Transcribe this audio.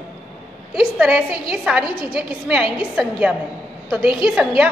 इस तरह से ये सारी चीज़ें किस में आएंगी? संज्ञा में। तो देखिए संज्ञा।